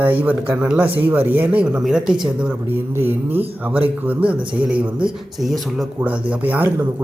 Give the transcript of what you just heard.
இவர் நல்லா செய்வார், ஏன்னா இவர் நம்ம இனத்தைச் சேர்ந்தவர் அப்படி என்று எண்ணி அவருக்கு வந்து அந்த செயலை வந்து செய்ய சொல்லக்கூடாது. அப்போ யாருக்கு நம்ம